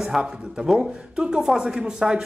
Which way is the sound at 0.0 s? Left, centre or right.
Centre.